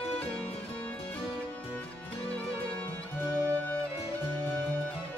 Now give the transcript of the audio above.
(no speech)